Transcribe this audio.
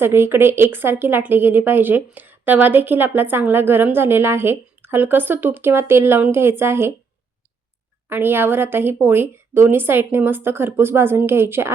सगळीकडे एकसारखी लाटली गेली पाहिजे. तवा देखील आपला चांगला गरम झालेला आहे. हलकंसं तूप किंवा तेल लावून घ्यायचं आहे आणि यावर आता ही पोळी दोन्ही साईडने मस्त खरपूस भाजून घ्यायची.